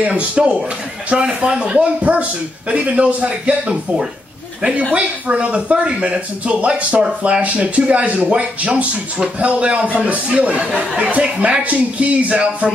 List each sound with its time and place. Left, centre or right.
0.0 s speech: right